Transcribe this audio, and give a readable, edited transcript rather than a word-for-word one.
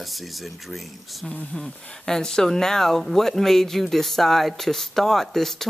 Fantasies and dreams. And so now, what made you decide to start this